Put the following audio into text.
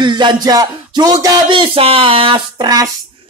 Belanja juga bisa stres.